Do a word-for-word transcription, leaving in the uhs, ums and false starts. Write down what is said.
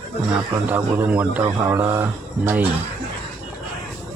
અને આપણને તો આ બધું મોડતા ફાવડે નહીં.